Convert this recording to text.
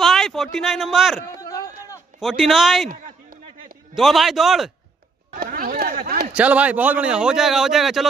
भाई 49 नंबर, 49, दौड़ भाई दौड़, चल भाई बहुत बढ़िया, हो जाएगा हो जाएगा, चलो।